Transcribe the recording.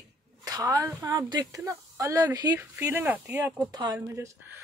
थार में आप देखते ना अलग ही फीलिंग आती है आपको थार में। जैसे।